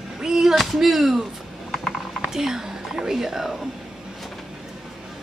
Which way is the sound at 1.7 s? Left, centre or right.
Centre.